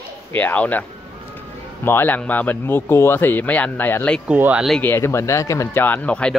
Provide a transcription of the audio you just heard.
Gạo nè. Mỗi lần mà mình mua cua thì mấy anh này ảnh lấy cua, ảnh lấy ghẹ cho mình á, cái mình cho ảnh 1-2.